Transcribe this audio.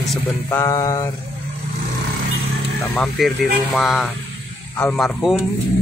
Sebentar kita mampir di rumah almarhum.